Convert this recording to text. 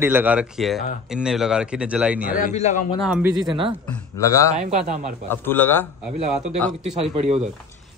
लगा रखी है। हाँ। इनने भी लगा रखी है, जलाई नहीं है। अभी लगाऊंगा ना, हम बिजी थे ना। लगा। टाइम कहाँ था हमारे पास। अब तू लगा। अभी लगा तो देखो कितनी सारी पड़ी है उधर।